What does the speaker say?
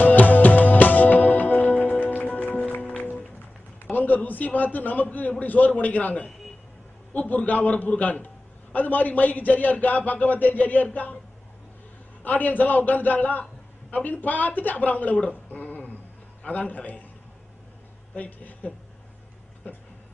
அவங்க ருசி பார்த்து நமக்கு எப்படி சோறு முடைக்கிறாங்க, உப்பு இருக்கா உரப்பு இருக்கான்னு. அது மாதிரி மைக்கு சரியா இருக்கா, பக்கவாத்தியம் சரியா இருக்கா, ஆடியன்ஸ் எல்லாம் உட்காந்துட்டாங்களா அப்படின்னு பார்த்துட்டு அப்புறம் அவங்கள விடுறோம். அதான் கதை. ரைட்டு.